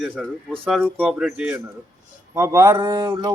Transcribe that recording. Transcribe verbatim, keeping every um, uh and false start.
చేశారు, వస్తారు, కోఆపరేట్ చేయన్నారు. మా బార్లో.